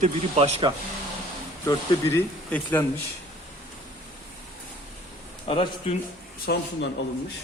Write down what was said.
Biri başka. Dörtte biri eklenmiş. Araç dün Samsun'dan alınmış.